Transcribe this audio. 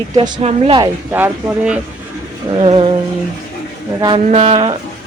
দিকটা সামলাই, তারপরে রান্না।